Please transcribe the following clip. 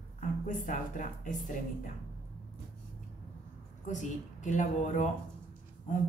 A quest'altra estremità, così che lavoro un